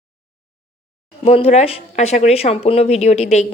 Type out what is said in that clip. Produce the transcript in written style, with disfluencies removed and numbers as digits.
বন্ধুরা, আশা করি সম্পূর্ণ ভিডিওটি দেখবেন।